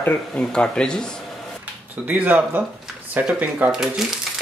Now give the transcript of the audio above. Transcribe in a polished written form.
Ink cartridges. So these are the setup ink cartridges.